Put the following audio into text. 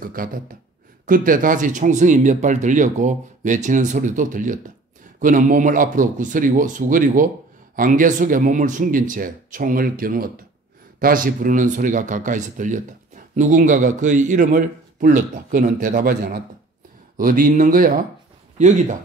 것 같았다. 그때 다시 총성이 몇 발 들렸고 외치는 소리도 들렸다. 그는 몸을 앞으로 구스리고 수그리고 안개 속에 몸을 숨긴 채 총을 겨누었다. 다시 부르는 소리가 가까이서 들렸다. 누군가가 그의 이름을 불렀다. 그는 대답하지 않았다. 어디 있는 거야? 여기다.